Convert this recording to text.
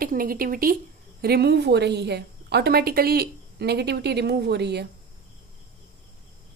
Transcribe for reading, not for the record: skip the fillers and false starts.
Negativity remove हो रही है, automatically negativity remove हो रही है।